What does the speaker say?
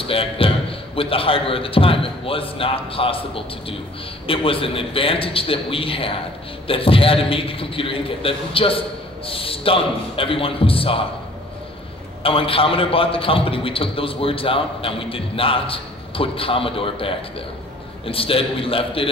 Back there with the hardware at the time. It was not possible to do. It was an advantage that we had that had Amiga Computer Inc. that just stunned everyone who saw it. And when Commodore bought the company, we took those words out and we did not put Commodore back there. Instead, we left it.